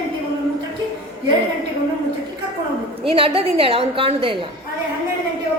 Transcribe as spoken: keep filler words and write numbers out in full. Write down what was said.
ಗಂಟೆಗೊಮ್ಮೆ ಮೂತ್ರಕ್ಕೆ, ಎರಡು ಗಂಟೆಗೊಮ್ಮೆ ಮೂತ್ರಕ್ಕೆ ಕರ್ಕೊಂಡು ಹೋಗ್ಬೇಕು. ನೀನು ಅಡ್ಡದಿಂದ ಹೇಳ, ಅವ್ನು ಕಾಣುದೇ ಇಲ್ಲ. ಅದೇ ಹನ್ನೆರಡು ಗಂಟೆ.